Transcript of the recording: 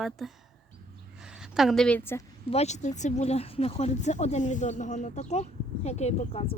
Так, дивіться, бачите, цибуля знаходиться один від одного на таку, як я і показував.